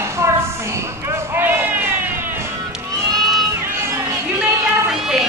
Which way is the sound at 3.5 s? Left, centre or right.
Right.